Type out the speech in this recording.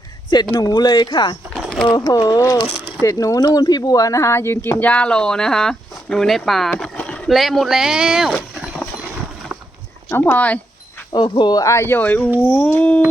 เสร็จหนูเลยค่ะ โอ้โห เสร็จหนูนู่นพี่บัวนะคะ ยืนกินหญ้ารอนะคะ หนูในป่า เละหมดแล้ว น้องพลอย โอ้โหอายโยยอู้